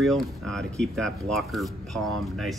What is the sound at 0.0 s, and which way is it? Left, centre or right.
Speech, centre.